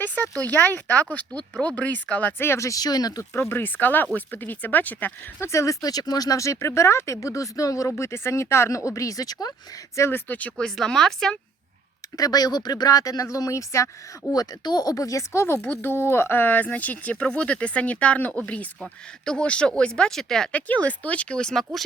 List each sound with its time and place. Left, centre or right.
0.0 s speech: left
2.4 s speech: left
3.5 s speech: left
5.5 s speech: left
10.1 s speech: left
10.8 s speech: centre
12.1 s speech: left
14.3 s speech: left; by 20.5 s centre
20.5 s speech: centre